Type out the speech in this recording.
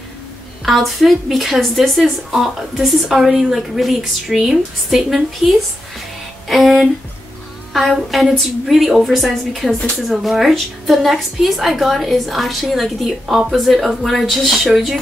outfit because this is already like really extreme statement piece, and it's really oversized because this is a large. The next piece I got is actually like the opposite of what I just showed you.